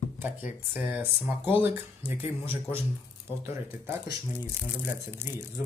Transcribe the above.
Так як це смаколик, який може кожен повторити. Також мені знадобляться дві.